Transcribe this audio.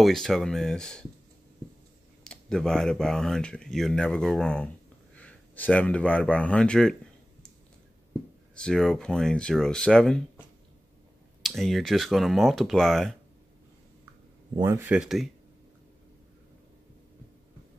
Always tell them is divided by 100. You'll never go wrong. 7 divided by 100, 0.07. And you're just going to multiply 150.